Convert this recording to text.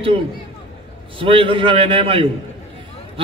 Svoje države nemaju.